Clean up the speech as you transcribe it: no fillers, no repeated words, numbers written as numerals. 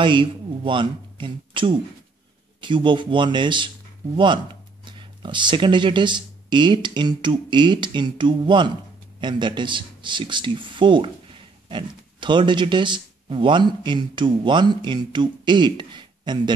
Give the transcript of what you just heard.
5, 1 and 2. Cube of 1 is 1. Now second digit is 8 into 8 into 1, and that is 64. And third digit is 1 into 1 into 8, and that